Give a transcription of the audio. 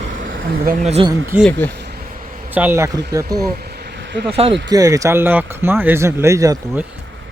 અને તમને જો એમ કહીએ કે 4 લાખ રૂપિયા, તો એ તો સારું જ કહેવાય કે 4 લાખમાં એજન્ટ લઈ જતું હોય.